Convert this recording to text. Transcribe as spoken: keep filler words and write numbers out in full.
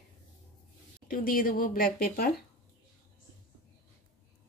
একটু দিয়ে দেবো ব্ল্যাক পেপার।